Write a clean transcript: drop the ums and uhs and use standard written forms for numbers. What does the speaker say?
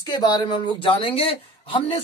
के बारे में हम लोग जानेंगे। हमने।